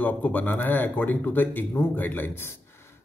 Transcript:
आपको बनाना है according to the IGNOU guidelines.